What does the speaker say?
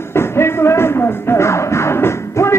England.